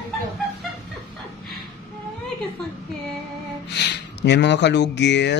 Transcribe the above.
Ay, kasakit. Yan mga kalugit.